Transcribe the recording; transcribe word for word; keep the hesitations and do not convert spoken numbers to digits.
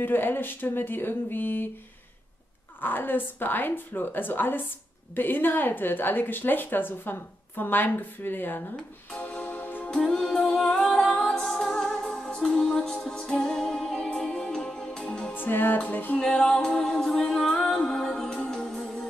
Individuelle Stimme, die irgendwie alles beeinflusst, also alles beinhaltet, alle Geschlechter, so von, von meinem Gefühl her. Ne? When the world outside too much to take, Zärtlich. It all ends when I'm with you.